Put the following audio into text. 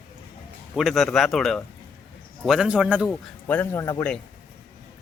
पुढे तर जा थोडं. वजन सोड ना तू, वजन सोड ना पुढे.